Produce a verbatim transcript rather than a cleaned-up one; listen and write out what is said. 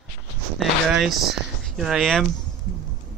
Hey guys, here I am.